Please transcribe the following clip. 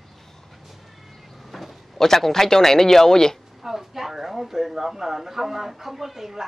Ủa sao còn thấy chỗ này nó dơ quá vậy? Không có tiền làm nè, nó không có tiền làm.